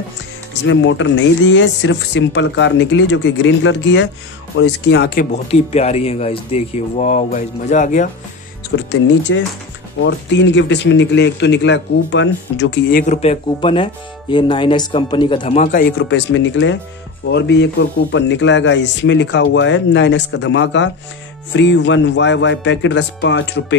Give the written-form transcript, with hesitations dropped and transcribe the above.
इसमें मोटर नहीं दी है, सिर्फ सिंपल कार निकली जो कि ग्रीन कलर की है। और इसकी आंखें बहुत ही प्यारी हैं गाइस, देखिए वाह गाइस मज़ा आ गया। इसको रखते हैं नीचे। और 3 गिफ्ट इसमें निकले। एक तो निकला है कूपन जो कि 1 रुपये कूपन है, ये 9X company का धमाका, 1 रुपये इसमें निकले। और भी एक और कूपन निकला है गाइस, इसमें लिखा हुआ है 9X का धमाका, free 1 YY packet रस 5 रुपये।